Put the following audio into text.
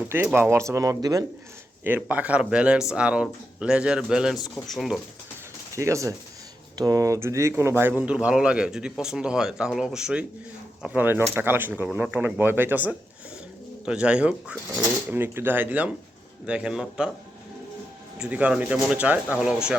বা হোয়াটসঅ্যাপে নক দিবেন। এর পাখার ব্যালেন্স আর ওর লেজের ব্যালেন্স খুব সুন্দর, ঠিক আছে? তো যদি কোনো ভাই বন্ধুর ভালো লাগে, যদি পছন্দ হয়, তাহলে অবশ্যই আপনারা এই নটটা কালেকশন করবেন। নটটা অনেক ভয় পাইতেছে। তো যাই হোক, আমি এমনি একটু দেখাই দিলাম। দেখেন নটটা, যদি কারো নিতে মনে চায় তাহলে অবশ্যই।